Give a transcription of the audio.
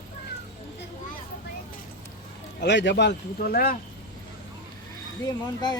અલે જબાલ, તું તો લે. દી મનભાઈ.